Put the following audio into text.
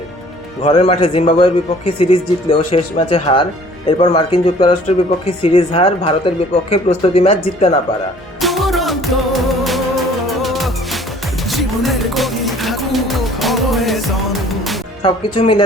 ঘরের মাঠে জিম্বাবুয়ের বিপক্ষে সিরিজ জিতলেও শেষ ম্যাচে হার, এরপর মার্কিন যুক্তরাষ্ট্রের বিপক্ষে সিরিজ হার, ভারতের বিপক্ষে প্রস্তুতি ম্যাচ জিততে না পারা। সবকিছু মিলে।